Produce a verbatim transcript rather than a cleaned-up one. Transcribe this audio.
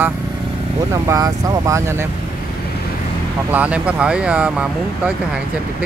bốn năm ba sáu ba ba nha anh em. Hoặc là anh em có thể mà muốn tới cửa hàng xem trực tiếp.